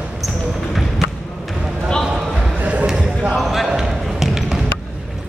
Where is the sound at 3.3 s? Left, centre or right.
Centre.